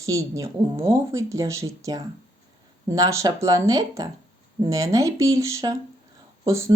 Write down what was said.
Необхідні умови для життя. Наша планета не найбільша.